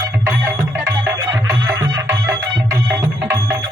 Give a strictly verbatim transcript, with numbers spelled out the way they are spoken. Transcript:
அட முண்டத்தன.